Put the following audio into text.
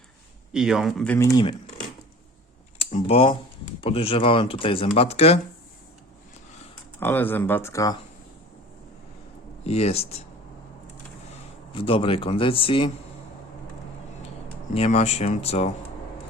I ją wymienimy. Bo podejrzewałem tutaj zębatkę, ale zębatka jest w dobrej kondycji. Nie ma się co.